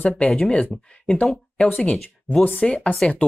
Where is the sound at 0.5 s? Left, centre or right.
Left.